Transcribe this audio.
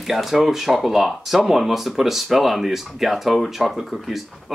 Gâteau chocolat. Someone must have put a spell on these gâteau chocolate cookies.